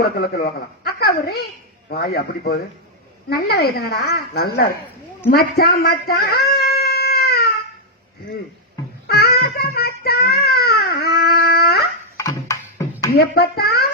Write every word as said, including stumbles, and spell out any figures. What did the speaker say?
சொல்ல சொல்லுவாங்களாம். அக்கா ஒரு வாய் அப்படி போகுது. நல்ல வயதுனடா. நல்லா இருக்கு. மச்சான் மச்சான், ஏய், ஆசை மச்சான், எப்பத்தான்.